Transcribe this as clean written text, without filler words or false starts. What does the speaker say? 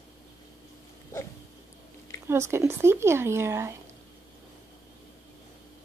I was getting sleepy out of your eye.